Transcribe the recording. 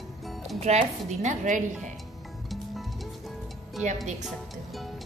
Dry पुदीना ready है, ये आप देख सकते हो।